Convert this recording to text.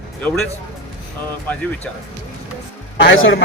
एवढेच माझे विचार आहेत.